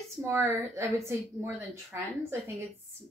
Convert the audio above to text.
It's more, I would say more than trends. I think it's